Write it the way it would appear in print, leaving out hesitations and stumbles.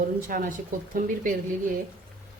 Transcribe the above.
वरून छान अशी कोथिंबीर पेरलेली आहे.